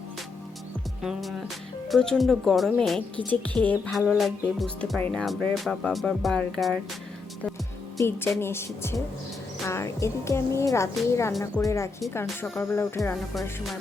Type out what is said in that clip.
প্রচণ্ড গরমে কী যে খেয়ে ভালো লাগবে বুঝতে পারি না। আবরারের পাপা আবার বার্গার, পিৎজা নিয়ে এসেছে। আর এদিকে আমি রাতেই রান্না করে রাখি, কারণ সকালবেলা উঠে রান্না করার সময়।